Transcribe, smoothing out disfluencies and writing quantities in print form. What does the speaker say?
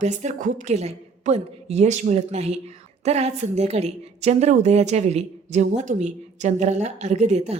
अभ्यास तर खूप केलाय पण यश मिळत नाही. तर आज संध्याकाळी चंद्र उदयाच्या वेळी जेव्हा तुम्ही चंद्राला अर्घ देता.